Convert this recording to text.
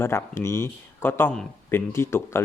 ระดับนี้ก็ต้องเป็นที่ตกตะ